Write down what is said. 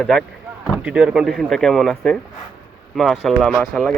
যাক ইন্টেরিয়র কন্ডিশনটা কেমন আছে। মাশাল্লাহ মাশাল্লাহ।